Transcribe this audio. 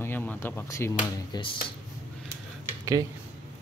Mantap maksimal ya guys. Oke.